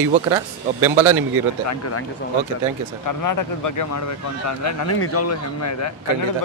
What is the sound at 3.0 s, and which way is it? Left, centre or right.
Speech, left.